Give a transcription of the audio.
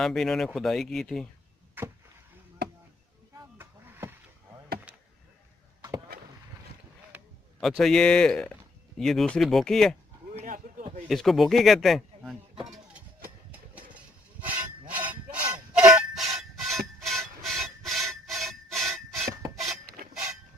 यहाँ पे इन्होंने खुदाई की थी। अच्छा, ये दूसरी बोकी है, इसको बोकी कहते हैं। हाँ।